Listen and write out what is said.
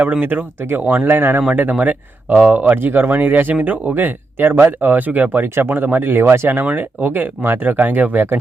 આપણે મિત્રો, તો કે ઓનલાઈન આના માટે તમારે અરજી કરવાની રહેશે મિત્રો. ઓકે, ત્યારબાદ શું કહેવાય, પરીક્ષા પણ તમારી લેવાશે આના માટે. ઓકે, માત્ર કારણ કે વેકન્સી.